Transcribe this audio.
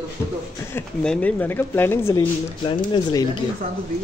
नहीं, मैंने कहा प्लानिंग ने जलील किया।